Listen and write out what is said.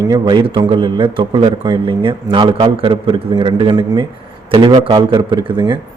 வயிறு தொங்கல் இல்லை, தொப்புள் இறக்கம் இல்லைங்க. நாலு கால் கருப்பு இருக்குதுங்க. ரெண்டு கண்ணுக்குமே தெளிவாக கால் கருப்பு இருக்குதுங்க.